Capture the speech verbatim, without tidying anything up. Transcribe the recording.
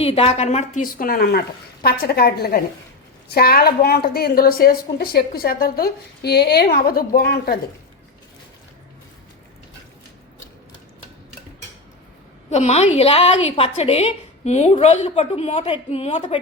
దాకా అనమాట తీసుకున్నాను అన్నమాట పచ్చడి కాట్లు. కానీ చాలా బాగుంటుంది. ఇందులో చేసుకుంటే చెక్కు చెదరదు, ఏం అవ్వదు, బాగుంటుంది. అమ్మా ఇలాగ ఈ పచ్చడి మూడు రోజుల పాటు మూత మూత పెట్టి.